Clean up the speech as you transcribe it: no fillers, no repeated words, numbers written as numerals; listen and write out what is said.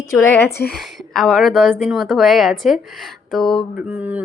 চলে গেছে, আবারও 10 দিন মতো হয়ে গেছে। তো।